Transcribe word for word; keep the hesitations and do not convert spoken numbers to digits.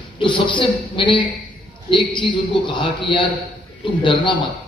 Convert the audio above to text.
तो सबसे मैंने एक चीज उनको कहा कि यार, तुम डरना मत।